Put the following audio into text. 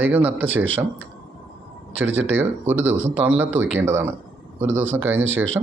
തൈകൾ നട്ട ശേഷം ചെടിച്ചട്ടികൾ ഒരു ദിവസം തണലത്ത് വയ്ക്കേണ്ടതാണ്. ഒരു ദിവസം കഴിഞ്ഞ ശേഷം.